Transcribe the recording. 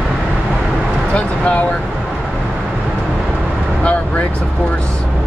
Tons of power. Power brakes, of course.